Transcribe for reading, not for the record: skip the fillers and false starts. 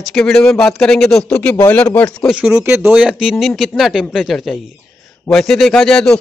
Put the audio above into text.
आज के वीडियो में बात करेंगे दोस्तों कि बॉयलर बर्ड्स को शुरू के 2 या 3 दिन कितना टेम्परेचर चाहिए। वैसे देखा जाए दोस्तों।